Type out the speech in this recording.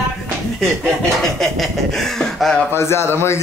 Aí, rapaziada, mangueira.